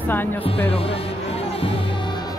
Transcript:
Años, pero.